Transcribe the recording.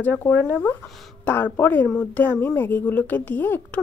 করে নেব। তারপর এর মধ্যে আমি ম্যাগিগুলোকে দিয়ে একটু।